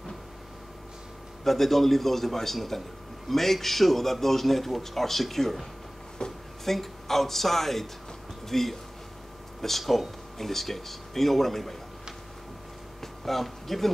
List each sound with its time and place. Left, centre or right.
1.4 s a man's voice: centre
6.2 s a sound: left
6.6 s speech: centre
13.0 s speech: centre